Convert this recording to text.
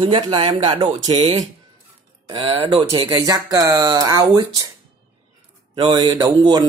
Thứ nhất là em đã độ chế cái jack AUX, rồi đấu nguồn.